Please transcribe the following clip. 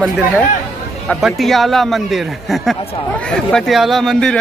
मंदिर है पटियाला मंदिर। अच्छा, पटियाला मंदिर।